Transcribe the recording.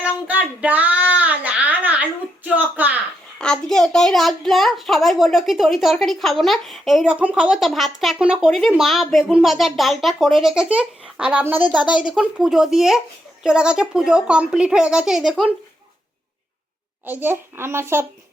লঙ্কার ডাল আর আলুর চকা। আজকে এটাই রান্না। সবাই বললো কি তরি তরকারি খাবো না, এই রকম খাবো। তা ভাতটা এখনো করিনি, মা বেগুন ভাজার ডালটা করে রেখেছে। আর আপনাদের দাদা এই দেখুন পুজো দিয়ে চলে গেছে, পুজোও কমপ্লিট হয়ে গেছে। এই দেখুন, এই যে আমার সব।